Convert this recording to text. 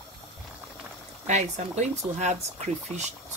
Guys, I'm going to add crayfish.